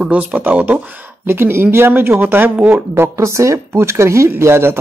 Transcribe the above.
Dose पता हो तो, लेकिन इंडिया में जो होता है वो डॉक्टर से पूछ कर ही लिया जाता।